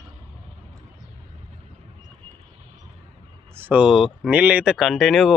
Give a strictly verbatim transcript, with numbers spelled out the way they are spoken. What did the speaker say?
So నీళ్ళు అయితే కంటిన్యూగా.